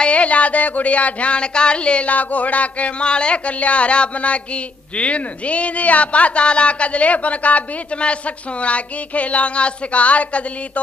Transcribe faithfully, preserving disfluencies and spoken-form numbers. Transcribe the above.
ये ला दे गुड़िया ध्यान कर ले ला घोड़ा के माले कर लिया अपना की जीन। जींद या पाताला कजले पन का बीच में सकसोना की खेलांगा शिकार कजली तो।